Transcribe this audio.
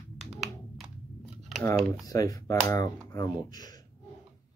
I would say for about how much?